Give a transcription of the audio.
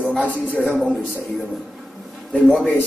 個 ICC 喺香港會死噶嘛？你唔可以俾佢。